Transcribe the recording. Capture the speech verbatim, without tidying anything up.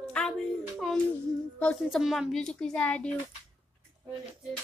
I'll be um posting some of my musicals that I do.